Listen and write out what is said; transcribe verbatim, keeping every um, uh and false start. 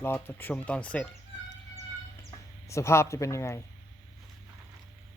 รอชมตอนเสร็จ สภาพจะเป็นยังไง